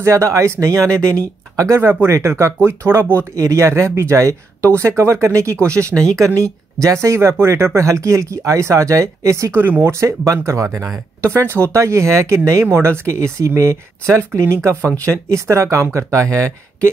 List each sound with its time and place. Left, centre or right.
0.0 s speech: right
1.8 s speech: right
2.1 s speech: right
9.5 s speech: right
9.9 s speech: right
11.1 s speech: right